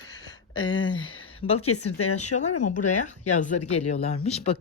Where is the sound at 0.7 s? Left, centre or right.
Centre.